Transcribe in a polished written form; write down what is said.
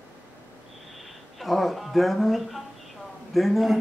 So Dana.